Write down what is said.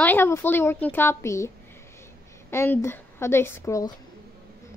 I have a fully working copy. And how do I scroll?